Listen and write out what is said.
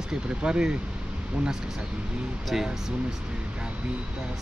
Que prepare unas quesadillitas, carnitas.